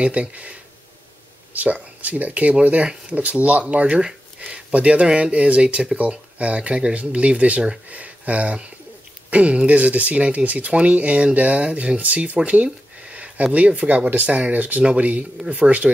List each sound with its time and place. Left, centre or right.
0.0 s speech: right
1.5 s speech: right
4.0 s a sound: right
5.0 s speech: right